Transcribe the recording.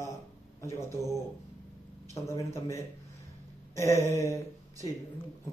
Ha giocato abbastanza bene també. Sì.